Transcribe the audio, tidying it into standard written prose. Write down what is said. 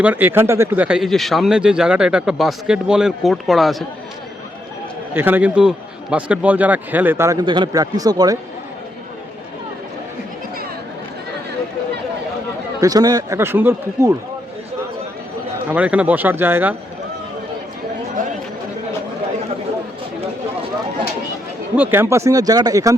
এবার এখানটাতে একটু দেখাই, এই যে সামনে যে জায়গাটা, এটা একটা বাস্কেটবলের কোর্ট করা আছে। এখানে কিন্তু বাস্কেটবল যারা খেলে তারা কিন্তু এখানে প্র্যাকটিসও করে। পেছনে একটা সুন্দর পুকুর, আবার এখানে বসার জায়গা। পুরো ক্যাম্পাসিংয়ের জায়গাটা এখান।